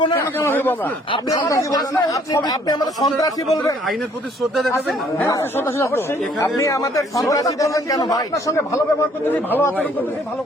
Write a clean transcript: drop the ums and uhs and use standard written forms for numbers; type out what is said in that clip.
কেন কেন হইব আমরা? আপনি সন্ত্রাসী বলবেন না? আপনি আমাদের সন্ত্রাসী বলবেন? আইনের প্রতি শ্রদ্ধা দেখাবেন না? হ্যাঁ, সন্ত্রাসী অবশ্যই। আপনি আমাদের সন্ত্রাসী বলবেন কেন ভাই? আপনার সঙ্গে ভালো ব্যবহার করতেছি, ভালো আচরণ করতেছি, ভালো।